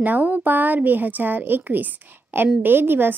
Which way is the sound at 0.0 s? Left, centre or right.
Right.